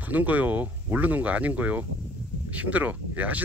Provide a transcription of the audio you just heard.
보는 거요. 모르는 거 아닌 거요. 힘들어. 예, 하신.